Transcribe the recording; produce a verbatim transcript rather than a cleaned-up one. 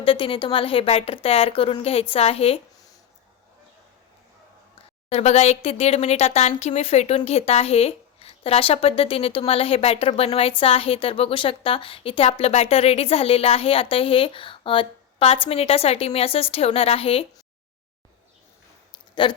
पद्धतीने तुम्हाला हे बॅटर तयार करून घ्यायचं आहे. तर बघा, एक ते दीड मिनिट आता आणखी मी फेटून घेत आहे. तर अशा पद्धतीने तुम्हाला हे बॅटर बनवायचं आहे. तर बघू शकता, इथे आपलं बॅटर रेडी झालेलं आहे. आता हे पाच मिनिटासाठी मी असंच ठेवणार आहे. तर.